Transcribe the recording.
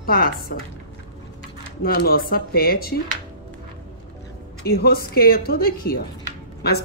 Passa na nossa pet e rosqueia toda aqui, ó. Mas